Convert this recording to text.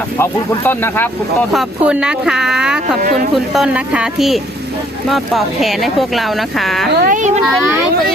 ขอบคุณคุณต้นนะครับ คุณต้น ขอบคุณนะคะ ขอบคุณคุณต้นนะคะที่ มอบปลอกแขนให้พวกเรานะคะ เฮ้ย มันเป็น